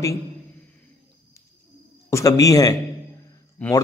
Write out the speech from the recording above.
उसका बी है मोर।